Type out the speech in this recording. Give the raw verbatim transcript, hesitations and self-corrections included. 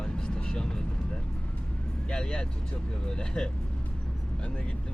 Hani biz taşıyamayız dediler. Gel gel tut yapıyor böyle. Ben de gittim.